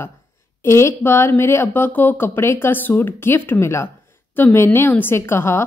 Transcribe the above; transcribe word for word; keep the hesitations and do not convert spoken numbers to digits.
एक बार मेरे अब्बा को कपड़े का सूट गिफ्ट मिला तो मैंने उनसे कहा।